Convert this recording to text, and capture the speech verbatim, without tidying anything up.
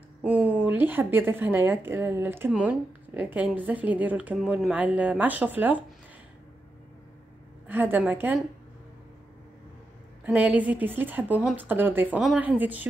واللي حاب يضيف هنايا الكمون، كاين بزاف اللي يديروا الكمون مع مع الشوفلور. هذا مكان هنايا les épices اللي تحبوهم تقدروا تضيفوهم. راح نزيد.